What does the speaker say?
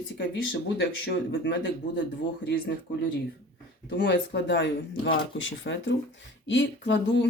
Цікавіше буде, якщо ведмедик буде двох різних кольорів. Тому я складаю два аркуші фетру і кладу.